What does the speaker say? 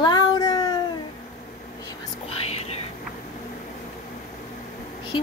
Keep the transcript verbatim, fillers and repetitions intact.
Louder! He was quieter. He